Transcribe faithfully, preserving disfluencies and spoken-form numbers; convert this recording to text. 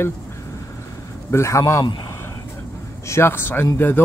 بالحمام. شخص عنده.